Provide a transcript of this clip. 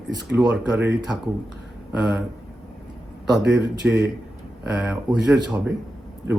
Skill ওয়ার্কারেই থাকুক, তাদের যে ওয়েজেস হবে।